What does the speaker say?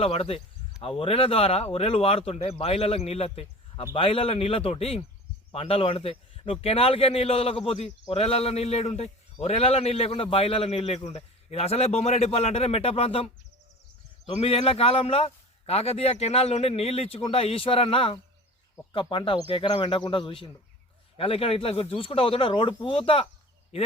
పడతాయి. ఆ ఒర్రెల ద్వారా ఒర్రెలు వాడుతుంటే బాయిలకు నీళ్ళు వస్తాయి. ఆ బాయిల నీళ్ళతోటి పంటలు పండుతాయి. నువ్వు కెనాల్కే నీళ్ళు వదలకపోతే ఒర్రెలలో నీళ్ళు ఏడుంటాయి? ఒర్రెలలో నీళ్ళు లేకుండా బాయిలలో నీళ్ళు లేకుండా. ఇది అసలే బొమ్మారెడ్డిపల్లి అంటేనే మెట్ట ప్రాంతం. 9 ఏళ్ల కాలంలో కాకతీయ కెనాల్ నుండి నీళ్ళు ఇచ్చకుండా ఈశ్వరన్న ఒక్క పంట ఒక ఎకరం ఎండకుండా చూసిండు. ఇలా ఇక్కడ ఇట్లా చూసుకుంటూ పోతుంటే రోడ్డు పూత. ఇదే.